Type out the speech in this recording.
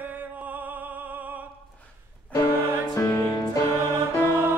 Et in terra.